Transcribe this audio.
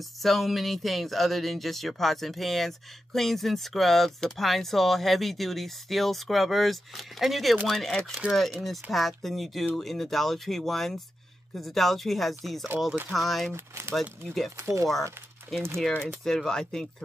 So many things other than just your pots and pans, cleans and scrubs, the Pine Sol heavy duty steel scrubbers, and you get one extra in this pack than you do in the Dollar Tree ones, because the Dollar Tree has these all the time, but you get 4 in here instead of, I think,